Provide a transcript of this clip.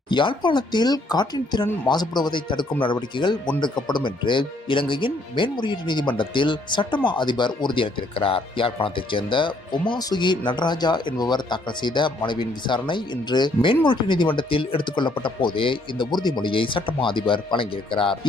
யாழ்ப்பாணத்தில் காற்றின் திறன் மாசுபடுவதை தடுக்கும் நடவடிக்கைகள் முன்னெடுக்கப்படும் என்று இலங்கையின் மேன்முறையீட்டு நீதிமன்றத்தில் சட்டமா அதிபர் உறுதியளித்திருக்கிறார். யாழ்ப்பாணத்தைச் சேர்ந்த உமாசுகி நடராஜா என்பவர் தாக்கல் செய்த மனுவின் விசாரணை இன்று மேன்முறையீட்டு நீதிமன்றத்தில் எடுத்துக் கொள்ளப்பட்ட போதே இந்த உறுதிமொழியை சட்டமா அதிபர் வழங்கியிருக்கிறார்.